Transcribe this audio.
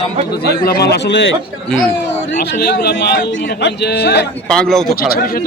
এগুলা মাল আসলে এগুলা মাল মনে করেন যে পাগলাও তো খারাপ।